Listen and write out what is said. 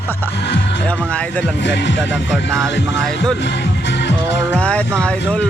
Ayan mga idol, ang ganda ng court natin mga idol. Alright mga idol.